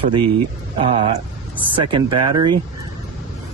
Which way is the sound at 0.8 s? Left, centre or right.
Centre.